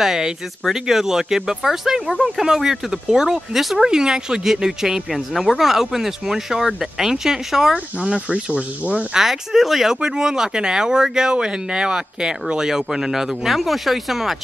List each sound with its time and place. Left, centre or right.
0.0 s speech: centre
7.7 s speech: centre
9.2 s speech: centre